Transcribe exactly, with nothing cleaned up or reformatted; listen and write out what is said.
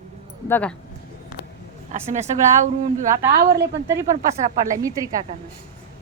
बघा, असं मी सगळं आवरून बिवरून आता आवरले, पण तरी पण पसरा पडलाय. मी तरी काय करणार?